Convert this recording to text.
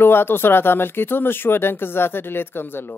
ምልውዋጥ እሱራት ኣመልኪቱ ምስ ሽወደን ክዛተ ድሌት ከም ዘለዎ።